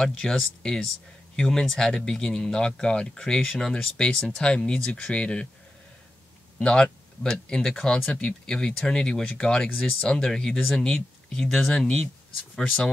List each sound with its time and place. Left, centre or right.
0.0 s speech: centre
6.6 s speech: centre
10.0 s speech: centre